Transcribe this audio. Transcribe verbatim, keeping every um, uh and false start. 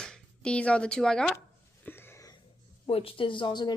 These are the two I got, which this is also gonna